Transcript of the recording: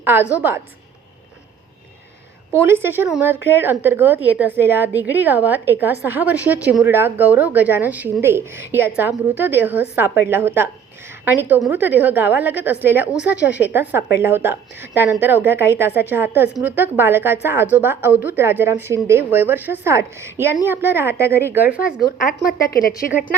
आजोबाच. Police station Umarkhed अंतर्गत येत असलेल्या दिगडी गावात एका 6 वर्षीय चिमुरडा गौरव गजानन शिंदे याचा मृतदेह सापडला होता आणि तो मृतदेह गावालगत असलेल्या ऊसाच्या शेतात सापडला होता. त्यानंतर अवघ्या काही तासाच्या आतच मृतक बालकाचा आजोबा अवधूत राजाराम शिंदे, वयवर्ष 60, यांनी आपल्या राहत्या घरी गळफास घेऊन आत्महत्या केल्याची घटना.